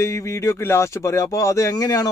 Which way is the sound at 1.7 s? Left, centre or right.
Left.